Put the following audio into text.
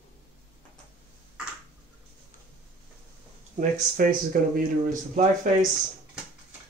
Next phase is going to be the resupply phase.